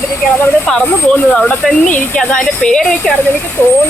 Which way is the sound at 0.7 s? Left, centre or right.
Centre.